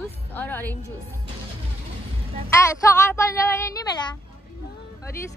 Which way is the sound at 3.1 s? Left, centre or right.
Centre.